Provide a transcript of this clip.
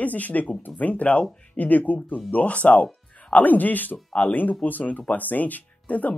Existe decúbito ventral e decúbito dorsal. Além disto, além do posicionamento do paciente, tem também